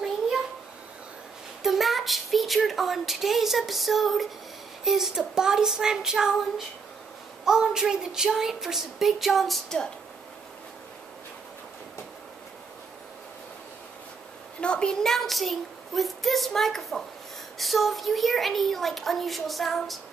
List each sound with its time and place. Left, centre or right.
1.6 s a woman's voice: centre
7.4 s a woman's voice: centre
14.6 s a child's voice: centre
15.0 s speech: centre